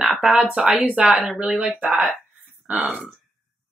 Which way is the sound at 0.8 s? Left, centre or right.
Right.